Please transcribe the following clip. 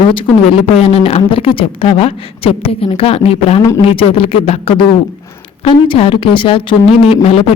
దోచుకుని వెళ్ళిపోయానని అందరికీ చెప్తావా? చెప్తే కనుక నీ ప్రాణం నీ చేతులకి దక్కదు అని చారుకేశ చున్నీని.